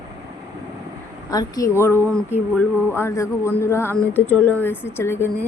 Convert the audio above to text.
আর কি গরম কি বলবো। আর দেখো বন্ধুরা, আমি তো চলেও এসেছি ছেলেকে নিয়ে।